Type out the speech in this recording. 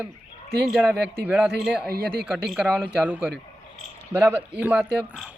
3 જણા વ્યક્તિ ભેળા થઈને અહીંયાથી કટિંગ કરાવવાનું ચાલુ કર્યું, બરાબર. એ માટે.